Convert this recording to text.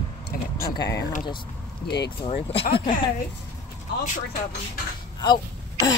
Okay, I'll just dig through. Okay. All sorts of them. Oh.